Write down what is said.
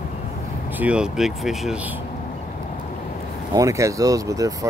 See those big fishes? I want to catch those, but they're far.